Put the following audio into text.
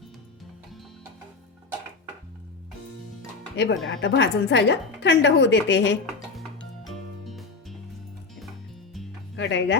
हे बघा, आता भाजून झालं, थंड होऊ देते हे कढईला.